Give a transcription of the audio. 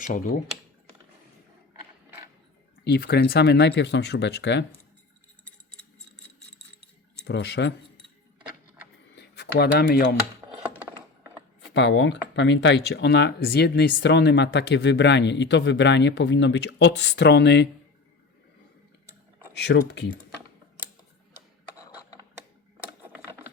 Przodu. I wkręcamy najpierw tą śrubeczkę. Proszę. Wkładamy ją w pałąk. Pamiętajcie, ona z jednej strony ma takie wybranie i to wybranie powinno być od strony śrubki.